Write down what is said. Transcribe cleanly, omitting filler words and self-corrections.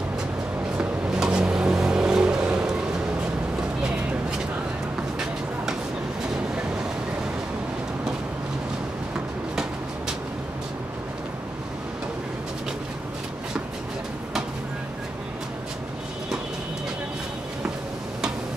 (no speech)